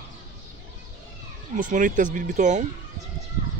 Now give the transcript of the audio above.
مسمارين التثبيت بتوعهم.